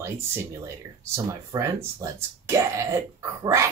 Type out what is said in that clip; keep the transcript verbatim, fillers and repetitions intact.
Flight Simulator. So my friends, let's get cracking!